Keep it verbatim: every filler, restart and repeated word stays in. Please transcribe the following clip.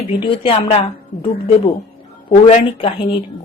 ভিডিওতে আমরা ডুব দেব পৌরাণিক কাহিনীর।